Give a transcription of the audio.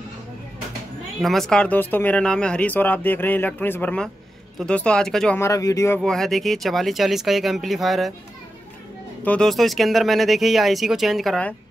नमस्कार दोस्तों, मेरा नाम है हरीश और आप देख रहे हैं इलेक्ट्रॉनिक्स वर्मा। तो दोस्तों आज का जो हमारा वीडियो है वो है देखिए 4440 का एक एम्पलीफायर है। तो दोस्तों इसके अंदर मैंने देखिए ये आईसी को चेंज करा है।